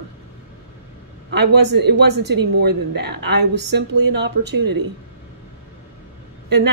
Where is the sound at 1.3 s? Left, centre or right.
Right.